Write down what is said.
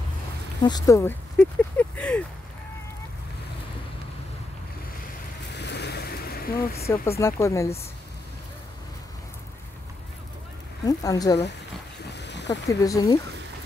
Ну что вы? Ну все, познакомились. Анжела, как тебе жених?